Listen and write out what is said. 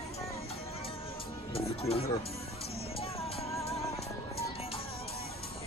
Gotta get you in here.